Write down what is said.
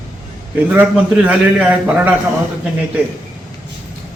केंद्रात मंत्री झालेले आहेत मराठा समाजाचे नेते.